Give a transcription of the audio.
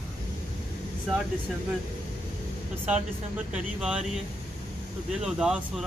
7 दिसंबर, तो 7 दिसंबर करीब आ रही है तो दिल उदास हो रहा।